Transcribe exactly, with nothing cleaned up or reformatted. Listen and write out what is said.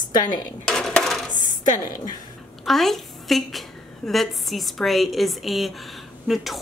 Stunning. Stunning. I think that Sea Spray is a notorious